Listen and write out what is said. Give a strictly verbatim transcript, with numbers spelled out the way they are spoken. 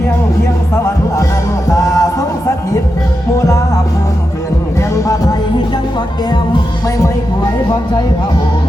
ยงเพียงสวรรค์อนันตาทรงสถิตมูลาพูนขึ้นแผ่นผ้าไทยจังว่าแก้มไม่ไม่ถวยพรชัยพระองค์